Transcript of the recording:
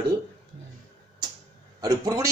వాడు ఇప్పుడు కూడా.